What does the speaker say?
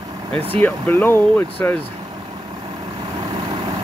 And see below it says